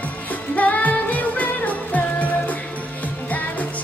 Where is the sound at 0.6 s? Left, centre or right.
Left.